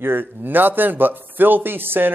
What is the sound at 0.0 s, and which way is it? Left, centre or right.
Speech, right.